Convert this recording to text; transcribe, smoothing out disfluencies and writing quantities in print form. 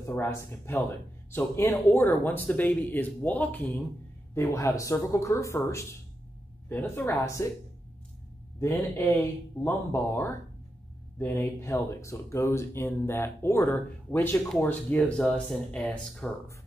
Thoracic and pelvic. So in order, once the baby is walking, they will have a cervical curve first, then a thoracic, then a lumbar, then a pelvic. So it goes in that order, which of course gives us an S curve.